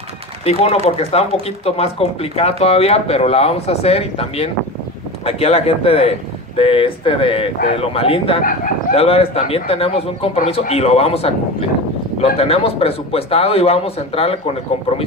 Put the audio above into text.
Dijo uno porque está un poquito más complicada todavía, pero la vamos a hacer. Y también aquí a la gente de Lomalinda, de Álvarez, también tenemos un compromiso y lo vamos a cumplir. Lo tenemos presupuestado y vamos a entrarle con el compromiso.